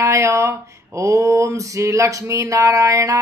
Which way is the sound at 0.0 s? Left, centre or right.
Right.